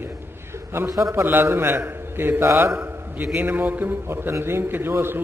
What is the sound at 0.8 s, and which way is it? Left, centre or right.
Speech, right.